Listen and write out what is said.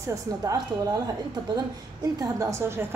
Sidaasna dacarta walaalaha inta badan inta hadda aan soo sheeka.